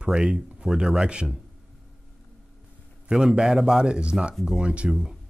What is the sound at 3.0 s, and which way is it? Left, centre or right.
Speech, centre.